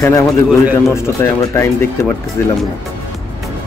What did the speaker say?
এখানে আমাদের ঘড়িটা নষ্ট, তাই আমরা টাইম দেখতে পারতেছিলাম না।